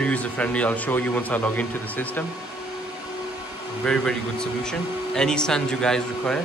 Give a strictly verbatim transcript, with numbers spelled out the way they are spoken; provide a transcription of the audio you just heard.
User friendly. I'll show you once I log into the system. Very, very good solution. Any sand you guys require.